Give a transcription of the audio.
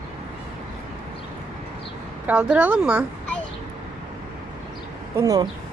Kaldıralım mı? Hayır. Bunu.